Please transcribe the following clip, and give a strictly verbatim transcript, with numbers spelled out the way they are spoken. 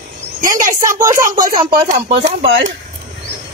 Yan guys, sample, sample, sample, sample, sample.